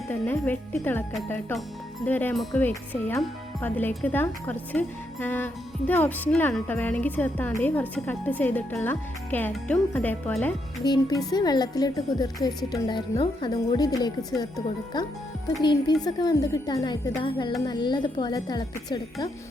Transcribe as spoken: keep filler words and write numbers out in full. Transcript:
തന്നെ വെട്ടി തിളക്കട്ടെ കേട്ടോ. ഇതുവരെ നമുക്ക് വെയിറ്റ് ചെയ്യാം. അപ്പോൾ അതിലേക്ക് ഇതാ കുറച്ച്, ഇത് ഓപ്ഷണലാണ് കേട്ടോ, വേണമെങ്കിൽ ചേർത്താൽ മതി. കുറച്ച് കട്ട് ചെയ്തിട്ടുള്ള ക്യാരറ്റും അതേപോലെ ഗ്രീൻ പീസ് വെള്ളത്തിലിട്ട് കുതിർത്ത് വെച്ചിട്ടുണ്ടായിരുന്നു, അതും കൂടി ഇതിലേക്ക് ചേർത്ത് കൊടുക്കാം. അപ്പോൾ ഗ്രീൻ പീസൊക്കെ വെന്ത് കിട്ടാനായിട്ട് ഇതാ വെള്ളം നല്ലതുപോലെ തിളപ്പിച്ചെടുക്കുക.